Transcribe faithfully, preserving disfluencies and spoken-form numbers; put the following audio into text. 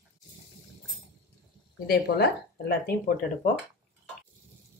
இதே போல் எல்லாத்தையும் போட்டு எடுப்போம்.